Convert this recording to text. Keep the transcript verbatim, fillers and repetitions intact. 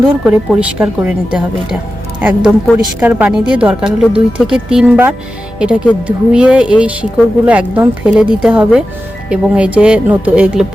করে পরিষ্কার করে নিতে হবে। এটা একদম পরিষ্কার পানি দিয়ে দরকার হলে দুই থেকে তিনবার এটাকে ধুয়ে এই শিকড়গুলো একদম ফেলে দিতে হবে। এবং এই যে নতুন এগুলো।